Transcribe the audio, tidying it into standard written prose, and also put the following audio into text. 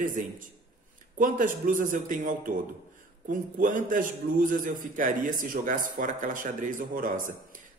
Presente. Quantas blusas eu tenho ao todo? Com quantas blusas eu ficaria se jogasse fora aquela xadrez horrorosa?